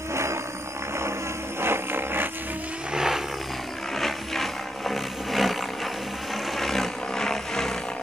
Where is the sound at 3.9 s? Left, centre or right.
Centre.